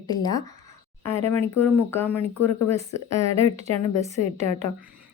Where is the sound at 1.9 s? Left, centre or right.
Centre.